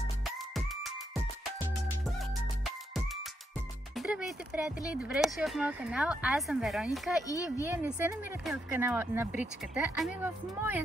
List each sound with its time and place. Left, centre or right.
0.2 s music: centre
3.9 s speech: centre
7.2 s speech: centre
7.6 s speech: centre